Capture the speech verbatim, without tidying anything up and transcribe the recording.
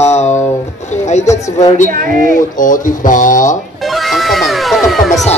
Ay, that's very good. O, di ba? Ang pamangkot, ang pamasa.